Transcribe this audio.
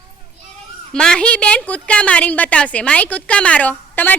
માહીબેન કૂદકા મારીને બતાવશે. માહી, કૂદકા મારો. તમારે.